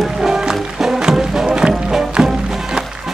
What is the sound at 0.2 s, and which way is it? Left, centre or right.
Music, centre.